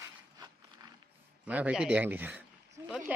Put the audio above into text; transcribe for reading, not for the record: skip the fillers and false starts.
หมาไผคือแดงดี สนใจ